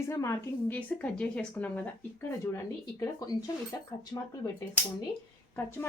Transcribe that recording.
Marking చేసి cut చేసేసుకున్నాం కదా. ఇక్కడ చూడండి, ఇక్కడ కొంచెం ఇట్లా ఖర్చు మార్కులు పెట్టేసుకోండి. ఖర్చు.